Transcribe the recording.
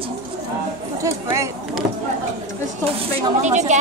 It tastes great. It's so big. Did you get?